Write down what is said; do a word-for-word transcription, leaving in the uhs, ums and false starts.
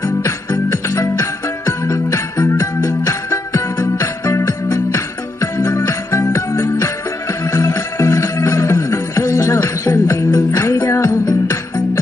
天上馅饼拆掉。